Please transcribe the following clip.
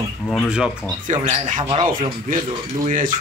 Moineau Japon. فيهم العين حمراء وفيهم البيض واللوينات.